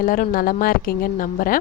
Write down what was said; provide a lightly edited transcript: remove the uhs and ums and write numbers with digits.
எல்லோரும் நலமாக இருக்கீங்கன்னு நம்புகிறேன்.